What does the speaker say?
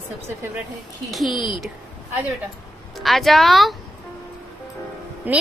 सबसे फेवरेट है खीर। खीर। आ जाओ बेटा, आ जाओ।